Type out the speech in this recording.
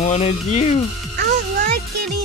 Wanted you. I don't like it.